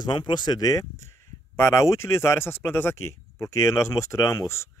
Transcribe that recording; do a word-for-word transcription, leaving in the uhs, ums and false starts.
Vamos proceder para utilizar essas plantas aqui, porque nós mostramos.